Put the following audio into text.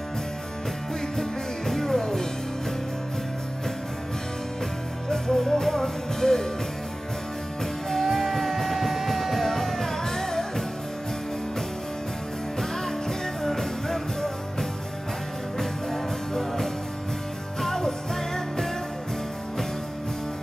We could be heroes just for one day. Yeah, I can remember. I was standing.